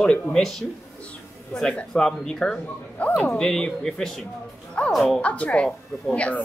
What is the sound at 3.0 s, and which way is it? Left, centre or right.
Speech, centre.